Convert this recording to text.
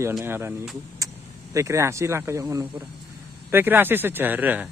Ya nek ngarani iku rekreasi lah kaya ngono ora. Rekreasi sejarah.